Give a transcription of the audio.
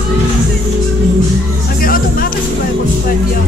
Anche automatisch bei.